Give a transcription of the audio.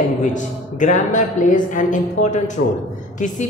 Language, grammar plays an important role. किसी